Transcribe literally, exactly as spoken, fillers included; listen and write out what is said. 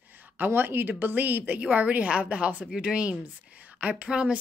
I want you to believe that you already have the house of your dreams. I promise.